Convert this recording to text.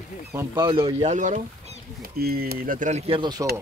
Juan Pablo y Álvaro, y lateral izquierdo Sobo.